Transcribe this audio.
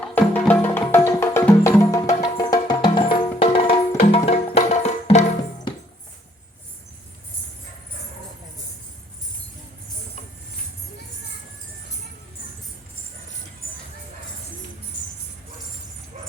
(no speech)